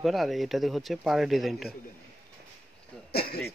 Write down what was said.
করা, আর এটাতে হচ্ছে পাড়ের ডিজাইনটা।